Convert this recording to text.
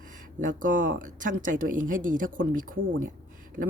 แล้วก็ชั่งใจตัวเองให้ดีถ้าคนมีคู่เนี่ยแล้ว